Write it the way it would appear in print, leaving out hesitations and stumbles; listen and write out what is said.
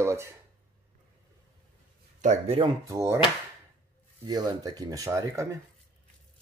Так, берем творог, делаем такими шариками.